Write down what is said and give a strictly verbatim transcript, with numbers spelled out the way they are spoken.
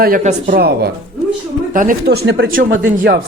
Яка справа? Ну що, ми Та ніхто ж не при чому, один я.